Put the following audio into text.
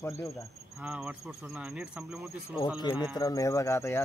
देऊ का? हा, हॉटस्पॉट सोड ना, नेट संपल्यामुळे ते स्लो. ओके मित्रांनो, हे बघा आता या.